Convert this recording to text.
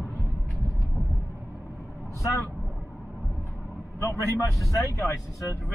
So, not really much to say, guys. It's a